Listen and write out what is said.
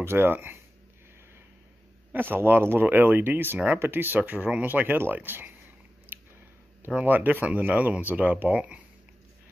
Out. That's a lot of little LEDs in there. I bet these suckers are almost like headlights. They're a lot different than the other ones that I bought.